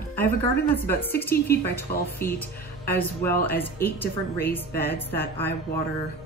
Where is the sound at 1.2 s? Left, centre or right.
Centre.